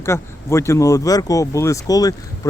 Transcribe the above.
Витягнули дверку, були сколи.